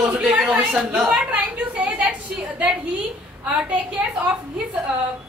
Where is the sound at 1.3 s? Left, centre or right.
Right.